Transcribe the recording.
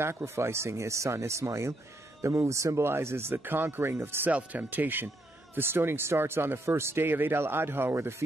Sacrificing his son Ismail. The move symbolizes the conquering of self-temptation. The stoning starts on the first day of Eid al-Adha, or the